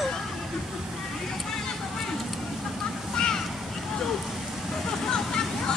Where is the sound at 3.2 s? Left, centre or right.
Centre.